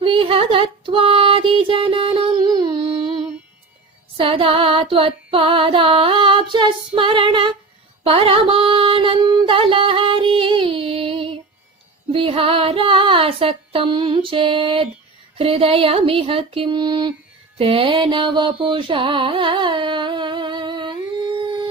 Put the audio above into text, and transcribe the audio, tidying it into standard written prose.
विहगत्वादिजननम् सदा त्वत्पादाब्जस्मरण परमानन्दलहरी विहारासक्तं चेद् हृदयमिह किं तेन वपुषा।